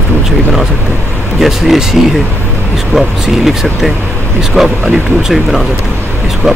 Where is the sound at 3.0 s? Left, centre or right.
Centre.